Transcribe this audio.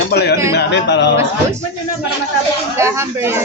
Yan pala yun, tingnan natin para Basbus? Para matapos yung hamburger.